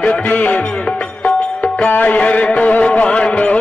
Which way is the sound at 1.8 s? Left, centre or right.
Left.